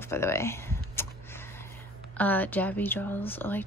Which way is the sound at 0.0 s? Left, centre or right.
Centre.